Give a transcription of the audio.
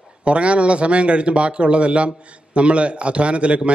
ഉറങ്ങാനുള്ള സമയം കഴിഞ്ഞ് ബാക്കിയുള്ളതെല്ലാം നമ്മൾ അധ്വാനത്തിലേക്ക്.